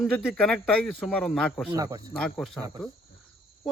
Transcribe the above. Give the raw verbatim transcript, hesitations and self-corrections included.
ನಮ್ಮ ಜೊತೆ ಕನೆಕ್ಟ್ ಆಗಿ ಸುಮಾರು ಒಂದು ನಾಲ್ಕು ವರ್ಷ ನಾಲ್ಕು ವರ್ಷ. ನಾಲ್ಕು ವರ್ಷ ಆಯ್ತು.